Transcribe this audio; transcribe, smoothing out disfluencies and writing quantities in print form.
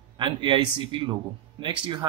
and AICP logo. Next you have